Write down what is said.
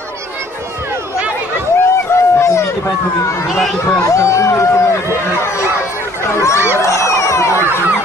Jak widzicie Państwo, zobaczyć, pojazd został unieruchomiony poprzez stały.